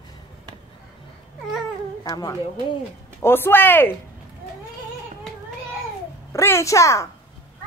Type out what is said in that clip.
Vamos. Dile, Josué. Richard.